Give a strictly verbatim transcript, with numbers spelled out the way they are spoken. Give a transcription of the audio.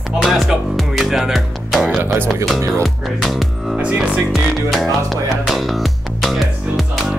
I'll mask up when we get down there. Oh yeah, I just want to get a little B-roll. Crazy. I seen a sick dude doing a cosplay. I had like, he had stilts on.